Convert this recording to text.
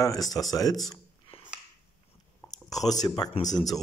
Ist das Salz. Kross gebacken sind sie.